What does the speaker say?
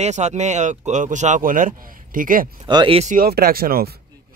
साथ में कुशाक ओनर, ठीक है। AC off, traction off.